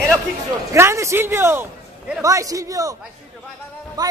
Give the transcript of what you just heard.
Grande Silvio! Vai Silvio! Vai Silvio, vai, vai, vai, vai.